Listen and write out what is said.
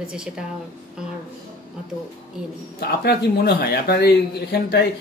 সেটা আমার অত ইয়ে নেই। তো আপনার কি মনে হয় আপনার এই এখানটায়?